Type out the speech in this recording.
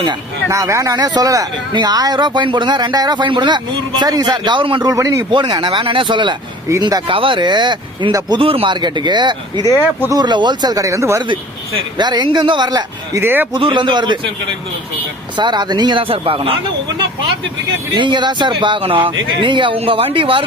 நான் வேணானே சொல்லல. நீங்க 1000 ரூபாய் ஃபைன் போடுங்க, 2000 ரூபாய் ஃபைன் போடுங்க. சரிங்க sir, government rule பண்ணி நீங்க போடுங்க, நான் வேணானே சொல்லல. இந்த கவரு இந்த புதூர் மார்க்கெட்டுக்கு இதே புதூர்ல ஹோல்சேல் கடையில இருந்து வருது. வேற எங்க இருந்தோ வரல, இதே புதூர்ல இருந்து வருது. ஹோல்சேல் கடையிலிருந்து வந்து சொல்றேன். சார், அதை நீங்க தான் சார் பார்க்கணும். நான் ஒவ்வொன்றா பார்த்துட்டு இருக்கேன். நீங்க தான் சார் பார்க்கணும். நீங்க உங்க வண்டி வருது.